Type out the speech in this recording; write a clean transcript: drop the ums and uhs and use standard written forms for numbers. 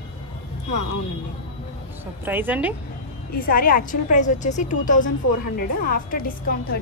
అవునండి. So price అండి? ఈ sorry actual price వచ్చేసి 2400, ఆఫ్టర్ డిస్కౌంట్.